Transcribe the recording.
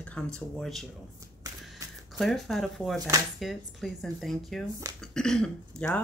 Come towards you. Clarify the Four of Baskets, please and thank you. Y'all.